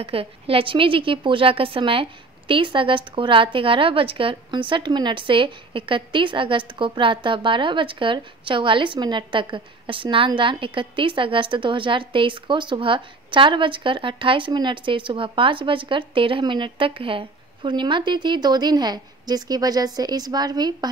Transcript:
तक। लक्ष्मी जी की पूजा का समय 30 अगस्त को रात 11:59 से 31 अगस्त को प्रातः 12:44 तक। स्नान दान 31 अगस्त 2023 को सुबह 4:28 से सुबह 5:13 तक है। पूर्णिमा तिथि 2 दिन है, जिसकी वजह से इस बार भी।